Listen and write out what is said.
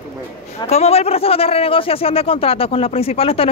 ¿Cómo va el proceso de renegociación de contratos con las principales